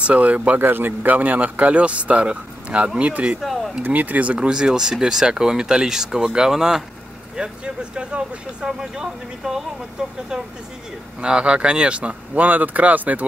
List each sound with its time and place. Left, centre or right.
0.0 s speech: right
0.6 s speech: right
3.4 s a sound: centre
3.8 s speech: right
4.4 s speech: centre
11.1 s speech: right